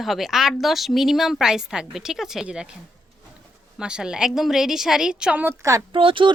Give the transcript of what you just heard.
হবে। 8-10 minimum price থাকবে, ঠিক আছে? এই যে দেখেন মাশাআল্লাহ, একদম রেডি শাড়ি, চমৎকার, প্রচুর।